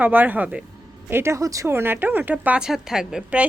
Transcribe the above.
সবার হবে। এটা হচ্ছে ওড়নাটা, ওটা 5 হাত থাকবে। প্রাইস।